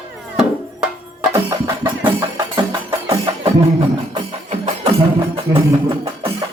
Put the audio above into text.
കളത്തിൽ.